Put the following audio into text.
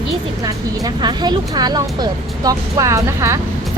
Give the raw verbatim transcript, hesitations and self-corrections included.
ยี่สิบ นาทีนะคะ ให้ลูกค้าลองเปิดก๊อกวาล์วนะคะ